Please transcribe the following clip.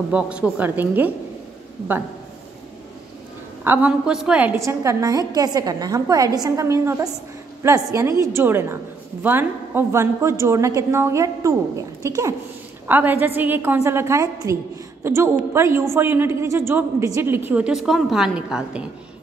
Box को कर देंगे बंद। अब हमको इसको एडिशन करना है। कैसे करना है? हमको एडिशन का मीनिंग होता है प्लस, यानी कि जोड़ना। 1 और 1 को जोड़ना कितना हो गया? 2 हो गया, ठीक है। अब है जैसे ये कौन सा लिखा है? 3, तो जो ऊपर you for unit के नीचे जो डिजिट लिखी होती है उसको हम बाहर निकालते हैं।